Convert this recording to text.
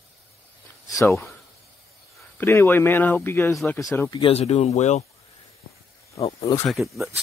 So, but anyway, man, I hope you guys, like I said, I hope you guys are doing well. Oh, it looks like it's